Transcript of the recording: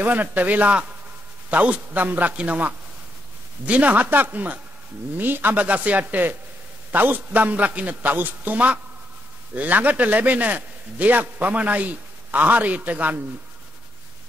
සෙවණට වෙලා තවුස්දම් රකින්නවා. දින හතක්ම මී අඹ ගස යට තවුස්දම් රකින්න තවුස්තුමා ළඟට ලැබෙන දෙයක් පමණයි ආහාරයට ගන්න.